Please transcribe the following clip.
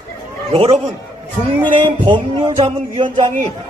여러분, 국민의힘 법률자문위원장이